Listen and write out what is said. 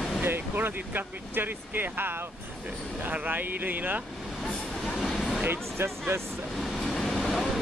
कोण इतका picturesque हा ride. It's just.